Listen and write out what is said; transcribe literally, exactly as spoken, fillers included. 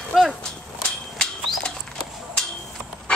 Oi.